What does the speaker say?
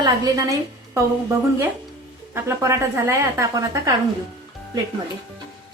लागलेला नाही, बघून घ्या. आपला पराठा झालाय. आता आपण काढून घेऊ प्लेटमध्ये.